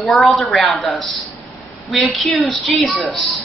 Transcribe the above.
World around us. We accuse Jesus.